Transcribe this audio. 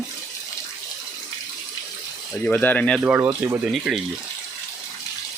હજી વધારે નેદવાળું હતું એ બધું નીકળી ગયું.